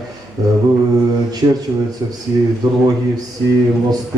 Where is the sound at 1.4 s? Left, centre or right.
Right.